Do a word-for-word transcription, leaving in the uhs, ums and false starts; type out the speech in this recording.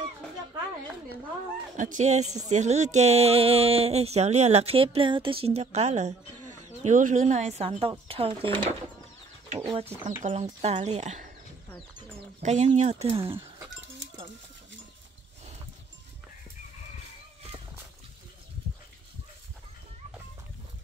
À chia sẽ lứ chê小lia là khép leo tôi xin cho cá rồi yếu lứ này sản tàu thâu chê ủa chỉ tăng cái lòng ta li à cái yang nhau thôi hả?